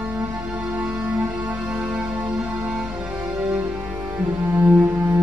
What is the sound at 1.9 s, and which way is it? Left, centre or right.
Music, right.